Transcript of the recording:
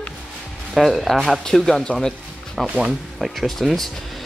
I have two guns on it, not one, like Tristan's.